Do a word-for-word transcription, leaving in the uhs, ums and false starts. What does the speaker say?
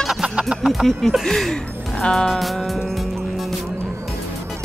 Um.